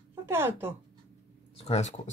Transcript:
Fă pe altul.